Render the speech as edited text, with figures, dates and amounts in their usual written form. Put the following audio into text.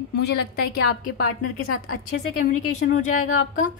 मुझे लगता है कि आपके पार्टनर के साथ अच्छे से कम्युनिकेशन हो जाएगा आपका।